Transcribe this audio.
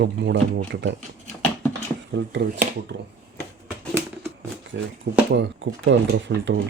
மூடாமல் விட்டுட்டேன். ஃபில்டர் வச்சு போட்டுருவோம். ஓகே, குப்பை குப்பை அல்ற ஃபில்டர்.